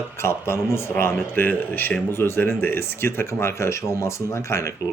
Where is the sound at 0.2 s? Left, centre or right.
Left.